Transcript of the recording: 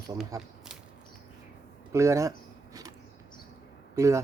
สมนะครับ เกลือนะฮะ เกลือ